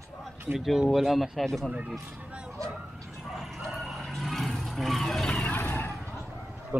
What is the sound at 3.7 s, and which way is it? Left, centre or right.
Vehicle, centre.